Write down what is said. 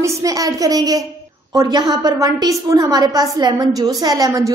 इसमें ऐड करेंगे। और यहाँ पर 1 टीस्पून हमारे पास लेमन जूस है, लेमन जूस।